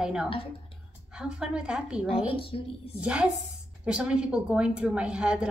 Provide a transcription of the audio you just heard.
I know. Everybody. How fun would that be, right? All the cuties. Yes. There's so many people going through my head that